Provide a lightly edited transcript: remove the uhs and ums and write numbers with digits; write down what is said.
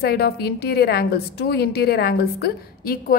Side of interior angles, two interior ஆங்கிள்ஸ்க்கு equal.